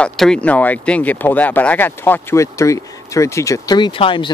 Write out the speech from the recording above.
No, I didn't get pulled out, but I got talked to a teacher 3 times.